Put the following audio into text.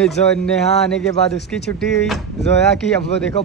जो नेहा आने के बाद उसकी छुट्टी हुई, जोया की। अब वो देखो।